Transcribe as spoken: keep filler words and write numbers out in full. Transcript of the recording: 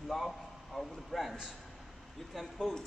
Log or wood branch. You can put.